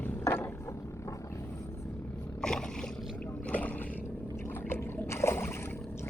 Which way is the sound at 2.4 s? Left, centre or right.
Centre.